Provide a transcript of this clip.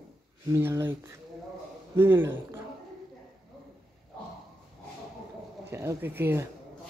Minder leuk. Minder leuk. Ja, elke keer.